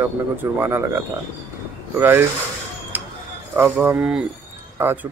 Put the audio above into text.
अपने को जुर्माना लगा था। तो गाइस अब हम आ चुके।